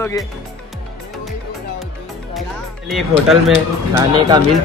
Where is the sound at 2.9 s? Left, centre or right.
Centre.